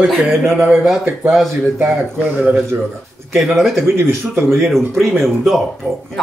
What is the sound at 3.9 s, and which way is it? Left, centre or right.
Speech, right.